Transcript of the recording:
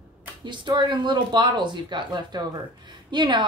You store it in little bottles you've got left over. You know,